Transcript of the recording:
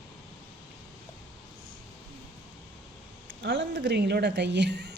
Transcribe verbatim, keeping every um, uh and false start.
அளந்துக்கிறீங்களோட கையை.